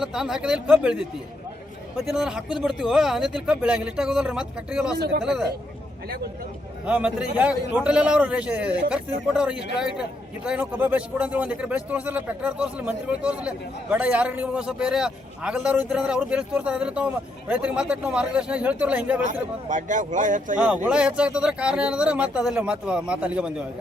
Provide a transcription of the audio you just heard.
ತಂದು ಹಾಕಿದ ಇಲ್ಲಿ ಕಬ್ಬು ಬೆಳ್ದೈತಿ. ಮತ್ತೆ ಅದನ್ನ ಹಾಕುದು ಬಿಡ್ತೀವೋ ಅದೇ ಇಲ್ಲಿ ಕಬ್ಬು ಬೆಳೆಯಂಗಿಲ್ಲ. ಇಷ್ಟ ಆಗೋದಲ್ರಿ, ಮತ್ತೆ ಫ್ಯಾಕ್ಟ್ರಿಗೆ ಲಾಸ್ ಆಗತ್ತಲ್ಲ ಅದು. ಹಾಂ, ಮತ್ತೆ ಈಗ ಟೋಟಲ್ ಎಲ್ಲ ಅವ್ರು ರೇಷ ಖರ್ಚು ಕೊಟ್ರೆ ಅವ್ರು ಇಷ್ಟ ಇಷ್ಟ ನಾವು ಕಬ್ಬ ಬೆಳೆಸಿ ಕೊಡು ಅಂದ್ರೆ 1 ಎಕರೆ ಬೆಳೆಸಿ ತೋರಿಸಲ್ಲ, ಫ್ಯಾಕ್ಟ್ರಿ ತೋರಿಸಲ್ಲ, ಮಂತ್ರಿಗಳು ತೋರಿಸಲ್ಲ. ಬೇಡ, ಯಾರು ನೀವು ಸ್ವಲ್ಪ ಬೇರೆ ಆಗಲ್ದಾರು ಇದ್ರಂದ್ರೆ ಅವ್ರು ಬೆಳೆಸಿ ತೋರಿಸ್ತಾರೆ. ಅದ್ರ ನಾವು ರೈತರಿಗೆ ಮತ್ತೆ ನಾವು ಮಾರ್ಗದರ್ಶನ ಹೇಳ್ತಿರಲ್ಲ, ಹಿಂಗೆ ಬೆಳೆಸ್ತೀರಿ. ಹುಳ ಹೆಚ್ಚಾಗ್ತದ್ರ ಕಾರಣ ಏನಂದ್ರೆ ಮತ್ತೆ ಅದಲ್ಲ, ಮತ್ತೆ ಮತ್ತೆ ಅಲ್ಲಿಗೆ ಬಂದಿವಿ.